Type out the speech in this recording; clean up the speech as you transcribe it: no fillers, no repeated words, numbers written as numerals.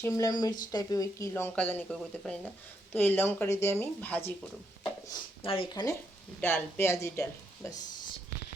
শিমলা মির্চ টাইপের ওই কী লঙ্কা জানি কইতে পারি না, তো এই লঙ্কাটি দিয়ে আমি ভাজি করব। আর এখানে ডাল, পেঁয়াজি ডাল, ব্যাস।